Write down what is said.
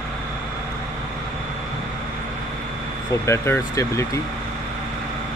For better stability.